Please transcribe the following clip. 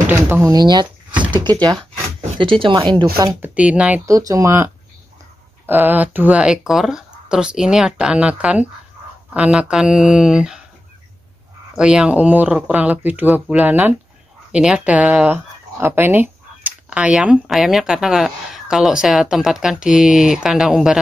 Dan penghuninya sedikit ya. Jadi cuma indukan betina itu cuma 2 ekor. Terus ini ada anakan yang umur kurang lebih 2 bulanan. Ini ada apa ini? Ayamnya karena kalau saya tempatkan di kandang umbaran.